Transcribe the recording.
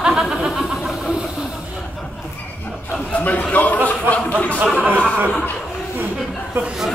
Make Doris cranky.